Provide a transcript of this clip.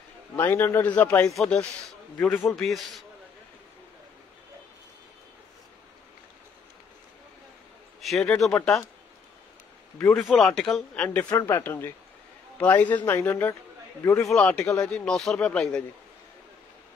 900 is the price for this beautiful piece. Shaded dupatta, beautiful article and different pattern ji. Price is 900. Beautiful article है जी, 900 रुपये price है जी।